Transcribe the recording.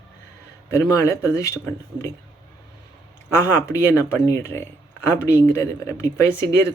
பெருமாளை பிரதிஷ்டை பண்ணு அப்படிங்கிற. ஆஹா, அப்படியே நான் பண்ணிடுறேன் அப்படிங்கிறார் இவர். அப்படி பேசிகிட்டே.